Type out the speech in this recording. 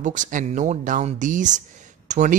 Books and note down these 20.